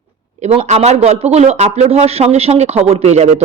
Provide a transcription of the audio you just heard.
এবং আমার গল্পগুলো আপলোড হওয়ার সঙ্গে সঙ্গে খবর পেয়ে যাবে।